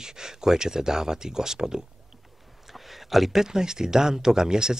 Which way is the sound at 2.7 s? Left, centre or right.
Centre.